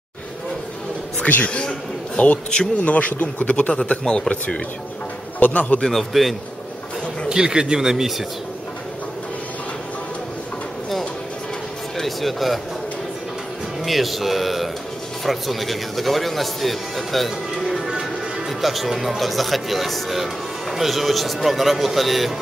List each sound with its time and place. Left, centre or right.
1.2 s speech: left
1.6 s a man's voice: left
3.7 s a man's voice: left
5.4 s speech: left
5.9 s speech: centre
7.2 s speech: centre
12.0 s speech: centre
13.8 s speech: centre